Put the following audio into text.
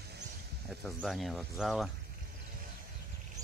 Это здание вокзала.